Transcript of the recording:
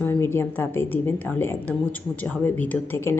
Medium তাপে দিবেন, তাহলে একদম মুচমুচে হবে ভিতর থেকে।